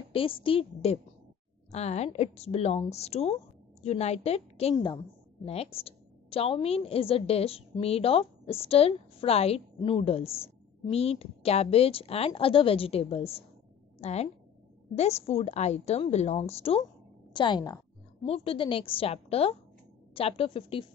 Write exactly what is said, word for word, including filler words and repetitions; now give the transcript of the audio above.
Tasty dip, and it belongs to United Kingdom. Next, chow mein is a dish made of stir-fried noodles, meat, cabbage and other vegetables, and this food item belongs to China. Move to the next chapter, chapter fifty.